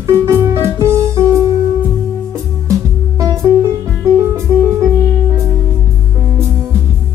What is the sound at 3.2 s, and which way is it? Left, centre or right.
Music, right.